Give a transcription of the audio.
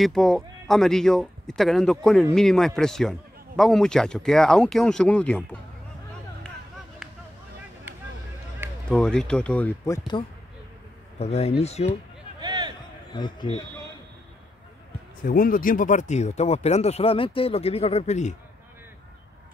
Equipo amarillo está ganando con el mínima expresión. Vamos muchachos, que aún queda un segundo tiempo. Todo listo, todo dispuesto para dar inicio a este segundo tiempo partido. Estamos esperando solamente lo que diga el referee.